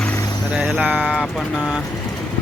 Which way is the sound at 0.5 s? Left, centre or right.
Centre.